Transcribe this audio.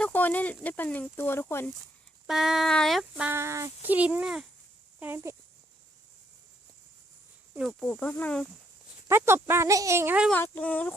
ทุกคนได้ปลาหนึ่งตัวทุกคน ปลาแล้วปลาขี้ดินน่ะใช่ไหมพี่ หนูปูปลามัง ปลาตบปลาได้เองให้วางตรงนู้นทุก